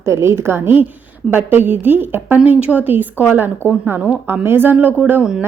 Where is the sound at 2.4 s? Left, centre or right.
Centre.